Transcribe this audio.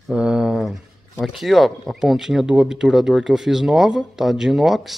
Aqui, ó, a pontinha do obturador que eu fiz nova, tá? De inox.